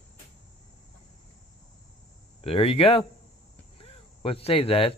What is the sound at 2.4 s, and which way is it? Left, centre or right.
Speech, left.